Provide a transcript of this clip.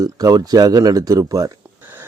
கவர்ச்சியாக நடித்திருப்பார்.